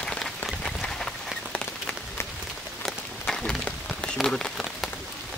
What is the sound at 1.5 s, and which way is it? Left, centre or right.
Rain on surface, centre.